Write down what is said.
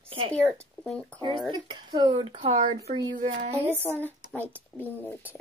Okay. Spirit Link card. Here's the code card for you guys. And this one might be new too.